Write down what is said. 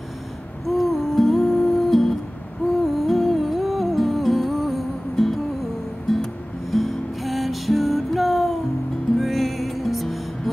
Ooh, ooh, can't shoot no breeze.